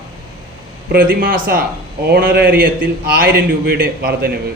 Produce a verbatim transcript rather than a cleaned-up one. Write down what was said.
പ്രതിമാസ ഓണറേറിയത്തിൽ ആയിരം രൂപയുടെ വർധനവ്.